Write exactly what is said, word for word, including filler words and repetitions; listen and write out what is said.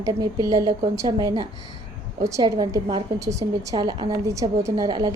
అంటే మీ పిల్లల్లో కొంచెమైనా వచ్చేటువంటి మార్పును చూసి మీరు చాలా ఆనందించబోతున్నారు. అలాగే.